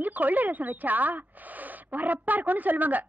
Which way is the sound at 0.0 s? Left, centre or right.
Right.